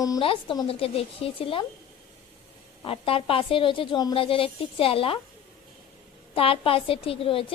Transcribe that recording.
যমরাজ তোমাদেরকে দেখিয়েছিলাম, আর তার পাশে রয়েছে যমরাজের একটি চেলা, তার পাশে ঠিক রয়েছে।